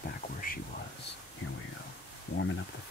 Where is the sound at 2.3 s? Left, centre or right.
Left.